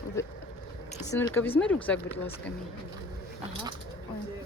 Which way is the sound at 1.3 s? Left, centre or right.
Centre.